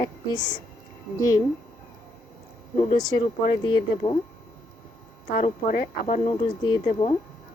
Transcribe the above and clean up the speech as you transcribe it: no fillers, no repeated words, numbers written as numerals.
এক পিস ডিম নুডলসের উপরে দিয়ে দেব, তার উপরে আবার নুডলস দিয়ে দেব।